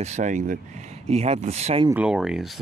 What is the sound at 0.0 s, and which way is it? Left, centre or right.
Speech, right.